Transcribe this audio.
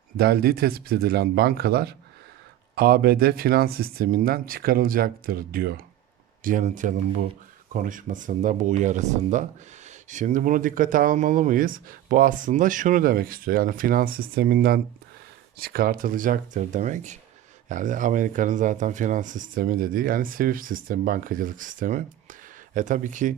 Deldiği tespit edilen bankalar ABD finans sisteminden çıkarılacaktır diyor Janet Yellen bu konuşmasında, bu uyarısında. Şimdi bunu dikkate almalı mıyız? Bu aslında şunu demek istiyor. Yani finans sisteminden çıkartılacaktır demek. Yani Amerika'nın zaten finans sistemi dediği, yani SWIFT sistemi, bankacılık sistemi. Tabii ki.